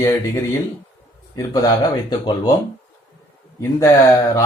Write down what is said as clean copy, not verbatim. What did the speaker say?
7 டிகிரியில் இருப்பதாக வைத்துக் கொள்வோம். இந்த